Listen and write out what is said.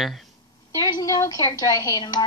There's no character I hate in Marvel.